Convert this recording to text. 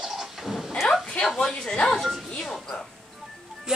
I don't care what you say. That was just evil, bro.